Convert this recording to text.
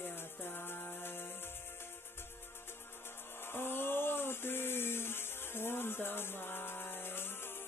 Dig. Over byen rundt om mig.